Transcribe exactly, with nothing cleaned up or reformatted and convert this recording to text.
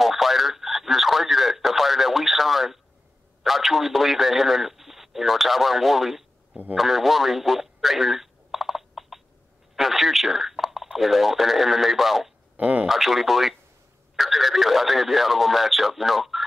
Fighter. And it's crazy that the fighter that we signed, I truly believe that him and, you know, Tyron Woodley, mm-hmm. I mean Woodley will be fighting in the future, you know, in the M M A bout. Mm. I truly believe. I think it'd be, I think it'd be a hell of a matchup, you know.